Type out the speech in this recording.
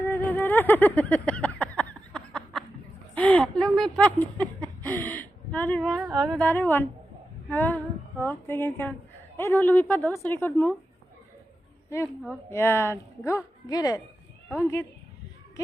Lumipad. Ah, di ba? Oh, the other one. Oh, tingin ka. Ayun, oh, lumipad, oh, sa likod mo. Ayun, oh. Yan. Go, get it. Oh, get.